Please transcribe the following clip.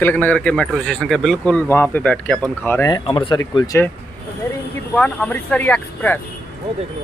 तिलक नगर के metro station के बिल्कुल वहाँ पे बैठ के अपन खा रहे हैं अमृतसरी कुलचे। तो मेरी इनकी दुकान अमृतसरी एक्सप्रेस, वो देख लो।